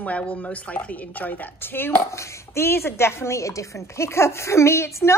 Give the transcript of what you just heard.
Will most likely enjoy that too. These are definitely a different pickup for me. It's not